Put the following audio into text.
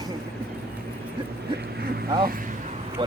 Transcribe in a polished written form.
เอา